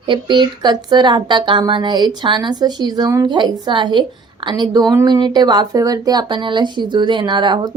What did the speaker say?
हे पीठ कच्चं राहता कामा नये, छान असं शिजवून घ्यायचं आहे आणि 2 मिनिटे वाफेवरती आपण याला शिजू देणार आहोत.